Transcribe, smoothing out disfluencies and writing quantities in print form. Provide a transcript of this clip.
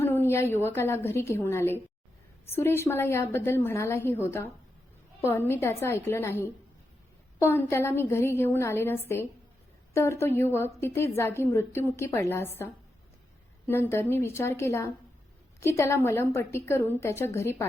म्हणून या युवकाला घरी घेऊन आले. सुरेश मला याबद्दल म्हणालाही होता, पण मी त्याचं ऐकलं नाही. पण त्याला मी घरी घेऊन आले नसते तर तो युवक तिथे जागी मृत्युमुखी पडला असता. नंतर मी विचार केला की त्याला मलमपट्टी करून त्याच्या घरी.